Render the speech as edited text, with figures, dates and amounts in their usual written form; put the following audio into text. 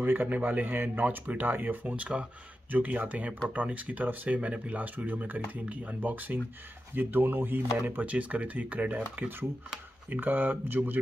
करने वाले हैं नॉच पेटा ईयरफोन्स का, जो कि आते हैं पोर्ट्रोनिक्स की तरफ से। मैंने अपनी लास्ट वीडियो में करी थी इनकी अनबॉक्सिंग। ये दोनों ही मैंने परचेज़ करे थे क्रेड ऐप के थ्रू। इनका जो मुझे